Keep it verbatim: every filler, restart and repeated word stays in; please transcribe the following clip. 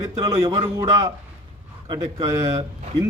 చరిత్రలో ఎవరు కూడా అంటే.